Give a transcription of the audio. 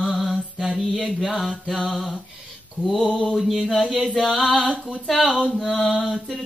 Starijeg brata. Kod njega je zakucao na.